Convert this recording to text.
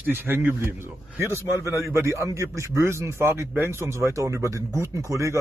Hängen geblieben so. Jedes Mal, wenn er über die angeblich bösen Farid Bangs und so weiter und über den guten Kollegah